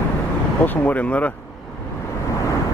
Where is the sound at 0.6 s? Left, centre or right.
Left.